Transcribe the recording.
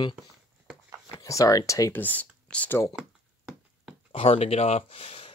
Sorry, tape is still hard to get off.